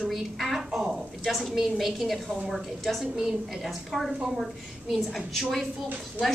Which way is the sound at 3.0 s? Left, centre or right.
Centre.